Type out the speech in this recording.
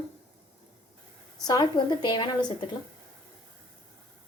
Salt வந்து தேவையான அளவு சேர்த்துக்கலாம்.